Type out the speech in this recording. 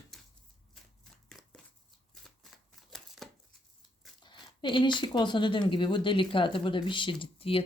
Ve ilişki konusunda dediğim gibi bu delikate, burada bir şey ciddiyet.